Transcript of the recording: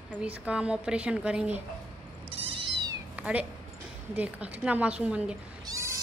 अभी इसका हम ऑपरेशन करेंगे। अरे देख कितना मासूम बन गया।